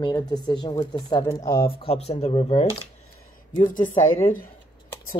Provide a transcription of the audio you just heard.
Made a decision with the Seven of Cups in the reverse. You've decided to